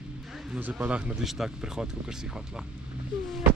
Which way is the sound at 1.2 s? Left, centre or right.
Centre.